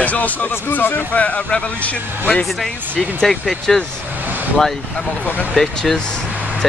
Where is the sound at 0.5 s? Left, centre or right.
Left.